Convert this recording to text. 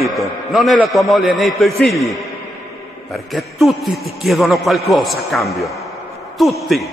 Non è la tua moglie né i tuoi figli, perché tutti ti chiedono qualcosa a cambio. Tutti.